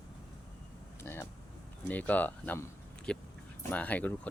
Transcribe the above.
นะครับ วันนี้ก็นำคลิปมาให้ทุกคน